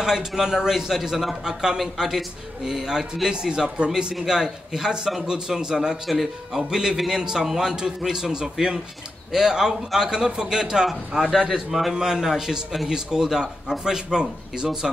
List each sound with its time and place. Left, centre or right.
0.0 s a man's voice: centre
6.0 s a man's voice: centre
6.7 s a man's voice: centre
10.9 s a man's voice: centre